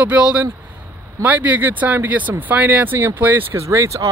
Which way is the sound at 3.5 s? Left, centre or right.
Right.